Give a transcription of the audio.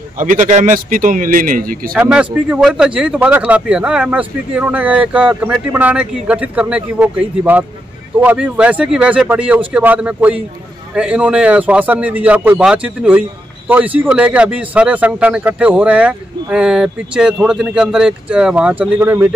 अभी तक एमएसपी तो मिली नहीं जी किसानों को। एमएसपी की वही तो, यही तो वादा खिलाफी है ना। एमएसपी की इन्होंने एक कमेटी बनाने की, गठित करने की वो कही थी बात, तो अभी वैसे की वैसे पड़ी है। उसके बाद में कोई इन्होंने आश्वासन नहीं दिया, कोई बातचीत नहीं हुई। तो इसी को लेके अभी सारे संगठन इकट्ठे हो रहे हैं। पीछे थोड़े दिन के अंदर एक वहाँ चंडीगढ़ में मीटिंग।